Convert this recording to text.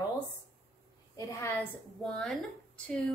It has 1, 2,